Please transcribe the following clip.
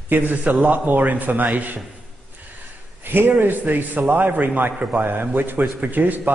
Gives us a lot more information. Here is the salivary microbiome, which was produced by